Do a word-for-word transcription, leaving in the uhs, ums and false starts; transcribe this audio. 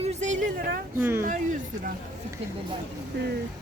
yüz elli lira, şunlar yüz lira stilliler. Hmm.